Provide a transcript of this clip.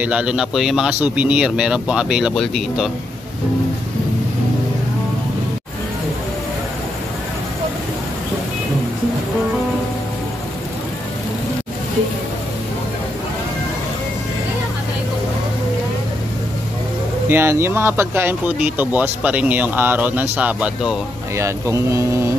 Lalo na po yung mga souvenir, meron pong available dito. Yan, yung mga pagkain po dito, bukas pa rin ngayong araw ng Sabado. Ayan, kung